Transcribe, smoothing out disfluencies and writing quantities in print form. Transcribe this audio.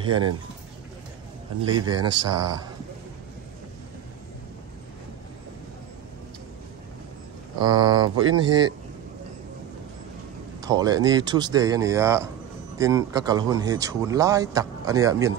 Hianin an lei ve nasa a. Vawiin hi thawh leh ni Tuesday a ni a, tin ka kal hun hi chhun lai tak a nia mi an.